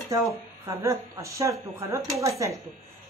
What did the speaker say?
اهو، خرطت قشرته وخرطته وغسلته.